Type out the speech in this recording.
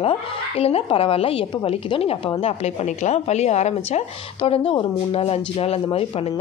இல்லைன்னா பரவாயில்ல, எப்போ வலிக்குதோ நீங்கள் அப்போ வந்து அப்ளை பண்ணிக்கலாம். வலி ஆரம்பித்தா தொடர்ந்து ஒரு 3 நாள் 5 நாள் அந்த மாதிரி பண்ணுங்கள்.